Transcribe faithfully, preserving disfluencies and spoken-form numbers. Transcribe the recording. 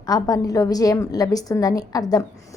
ఆ పనిలో విజయం లభిస్తుందని అర్థం.